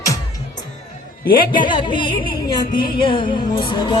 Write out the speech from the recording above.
ಏ ಗೆಳತಿ ನೀ ಅದಿಯ ಮೋಸಗ.